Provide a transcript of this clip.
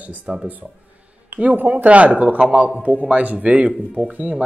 Tá, pessoal? E o contrário, colocar um pouco mais de veio, com um pouquinho